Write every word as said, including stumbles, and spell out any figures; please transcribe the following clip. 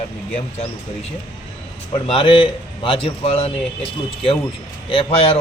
Game ચાલુ કરી છે. પણ મારે ભાજપવાળાને એટલું જ કહેવું છે, એફઆઈઆર.